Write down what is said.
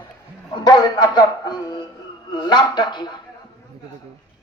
বলেন আপনার নামটা কি?